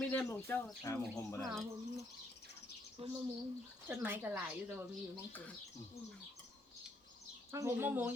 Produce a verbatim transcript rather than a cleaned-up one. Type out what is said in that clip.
มีแต่หมองเจ้า หาหมองห่มบ่ได้ หาผม ผมมะม่วง ต้นไม้ก็หลายอยู่แต่ว่ามีอยู่ห้องสวน ผมมะม่วง